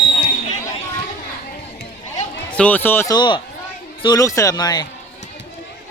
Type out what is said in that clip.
สู้ สู้ สู้ สู้ลูกเสิร์ฟหน่อย